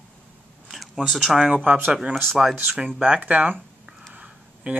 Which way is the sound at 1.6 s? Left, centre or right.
Right.